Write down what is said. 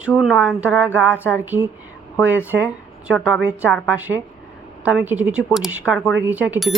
কিছু নয়নতারার গাছ আর কি হয়েছে টবের চারপাশে, তো আমি কিছু কিছু পরিষ্কার করে দিয়েছি আর কিছু।